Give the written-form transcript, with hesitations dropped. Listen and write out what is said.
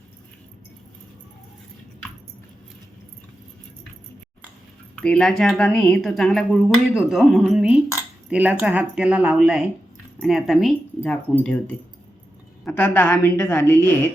तेलाच्या हाताने तो चांगला गुळगुळीत होतो, म्हणून मी तेलाचा हात त्याला लावला आहे आणि आता मी झाकून ठेवते. आता 10 मिनटं झालेली आहेत.